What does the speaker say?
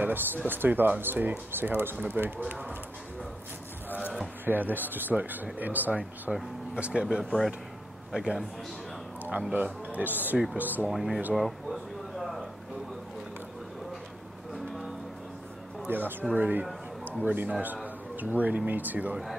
Let's do that and see how it's going to be. Yeah, this just looks insane. So let's get a bit of bread again, and it's super slimy as well. Yeah, that's really, really nice. It's really meaty though.